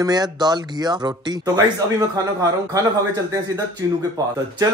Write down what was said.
में है दाल, घिया, रोटी। तो गाइस अभी मैं खाना खा रहा हूँ, खाना खा के चलते हैं सीधा चीनू के पास। तो चलो।